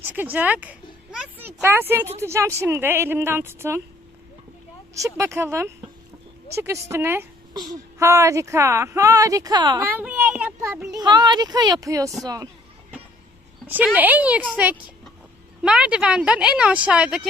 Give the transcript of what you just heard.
Çıkacak. Nasıl? Ben seni tutacağım şimdi. Elimden tutun. Çık bakalım. Çık üstüne. Harika, harika. Ben buraya yapabilirim. Harika yapıyorsun. Şimdi en yüksek merdivenden en aşağıdaki